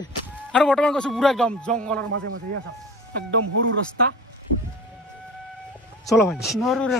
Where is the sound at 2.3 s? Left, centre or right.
Right.